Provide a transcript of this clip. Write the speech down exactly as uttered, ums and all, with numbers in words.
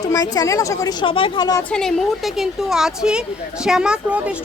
To my channel. আশা করি সবাই ভালো আছেন। এই মুহূর্তে কিন্তু আছি শ্যামা ক্লথ।